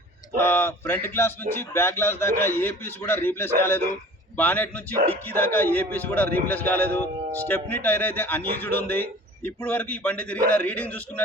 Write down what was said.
Front glass నుంచి back glass దాకా ఏ piece కూడా రీప్లేస్ కాలేదు. బానెట్ నుంచి డిక్కీ దాకా ఏ పీస్ కూడా రీప్లేస్ కాలేదు. స్టెప్నీ టైర్ అయితే అన్యూజ్డ్ ఉంది. ఇప్పుడు వరకు ఈ బండి తిరిగిన రీడింగ్ చూసుకున్న.